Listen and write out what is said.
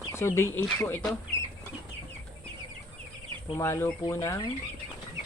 So day 8 po ito. Pumalo po ng